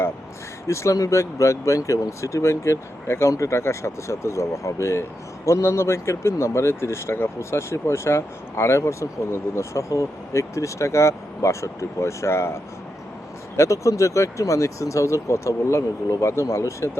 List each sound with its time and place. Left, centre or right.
0.7 s speech: left
13.6 s speech: left